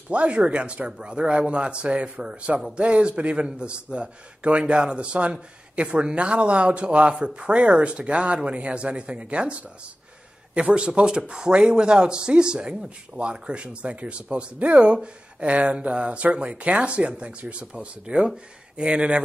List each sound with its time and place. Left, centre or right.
0.1 s a man's voice: right